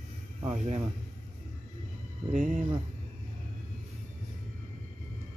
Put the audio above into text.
Ó, Jurema. Jurema.